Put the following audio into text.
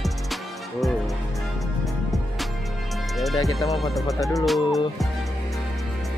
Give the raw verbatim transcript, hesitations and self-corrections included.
Uh. Ya udah, kita mau foto-foto dulu.